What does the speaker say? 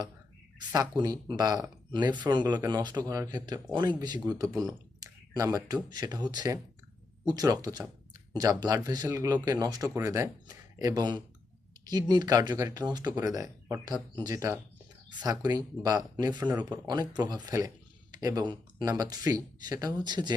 সাকুনি বা নেফ্রনগুলোকে নষ্ট করার ক্ষেত্রে অনেক বেশি গুরুত্বপূর্ণ। নাম্বার 2, সেটা হচ্ছে উচ্চ রক্তচাপ, যা ব্লাড ভেসেলগুলোকে নষ্ট করে দেয় এবং কিডনির কার্যকারিতা নষ্ট করে দেয়, অর্থাৎ যেটা সাকুনি বা নেফ্রনের উপর অনেক প্রভাব ফেলে। এবং নাম্বার 3, সেটা হচ্ছে যে